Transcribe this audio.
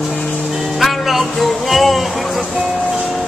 I love the woman.